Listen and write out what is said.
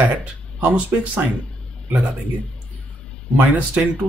हम उस पर एक साइन लगा देंगे। -10 to